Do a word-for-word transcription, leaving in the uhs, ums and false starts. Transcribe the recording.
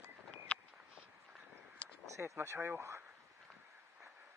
Szép nagy hajó.